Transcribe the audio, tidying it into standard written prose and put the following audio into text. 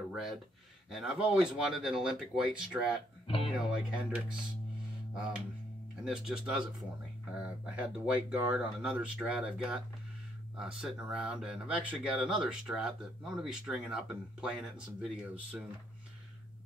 Red. And I've always wanted an Olympic white Strat, you know, like Hendrix. And this just does it for me. I had the white guard on another Strat I've got sitting around, and I've actually got another Strat that I'm going to be stringing up and playing it in some videos soon.